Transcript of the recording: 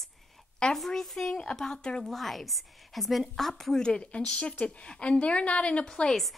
Everything about their lives has been uprooted and shifted, and they're not in a place.